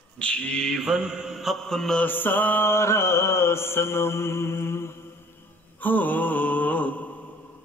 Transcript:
जीवन अपना सारा सनम हो।